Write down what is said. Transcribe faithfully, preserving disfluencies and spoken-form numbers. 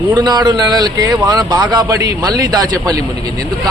మూడు నాలుగు నెలలకే వాన బాగా పడి మళ్ళీ దాచేపల్లి మునిగింది. ఎందుకు?